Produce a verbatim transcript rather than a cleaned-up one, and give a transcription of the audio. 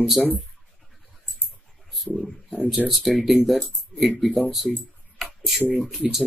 Function. So I'm just deleting that it because it showing each and